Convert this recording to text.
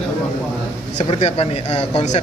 Seperti apa nih konsep?